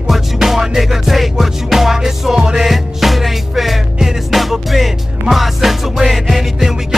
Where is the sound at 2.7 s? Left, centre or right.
Centre.